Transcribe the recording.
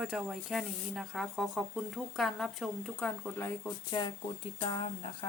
จะไว้แค่นี้นะคะ ขอขอบคุณทุกการรับชมทุกการกดไลค์กดแชร์กดติดตามนะคะ